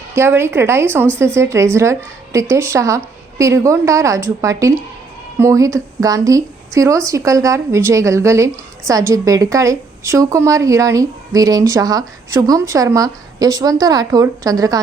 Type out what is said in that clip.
यावेळी क्रेडाई संस्थेचे ट्रेझरर रितेश शहा, पिरगोंडा राजू पाटील, मोहित गांधी, फिरोज शिकलगार, विजय गलगले, साजिद बेडकाळे, शिवकुमार हिराणी, वीरेन शहा, शुभम शर्मा, यशवंत राठोड, चंद्रकांत.